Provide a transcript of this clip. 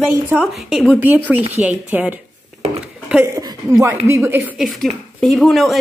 It would be appreciated. But right, if people know what they're